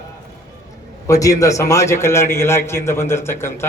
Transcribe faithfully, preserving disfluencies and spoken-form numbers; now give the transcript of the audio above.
ವತಿಯಿಂದ, ಸಮಾಜ ಕಲ್ಯಾಣ ಇಲಾಖೆಯಿಂದ ಬಂದಿರತಕ್ಕಂಥ.